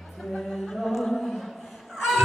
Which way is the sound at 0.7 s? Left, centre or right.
Centre.